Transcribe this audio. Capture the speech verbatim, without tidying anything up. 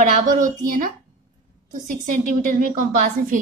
बराबर होती है ना, तो सिक्स सेंटीमीटर में कंपास में फिल।